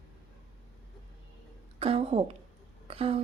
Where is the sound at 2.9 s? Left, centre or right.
Right.